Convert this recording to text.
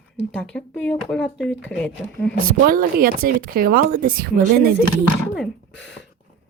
Так, як би її акуратно відкрити? Угу. Спойлери, я це відкривала десь хвилини 2. Закінчили.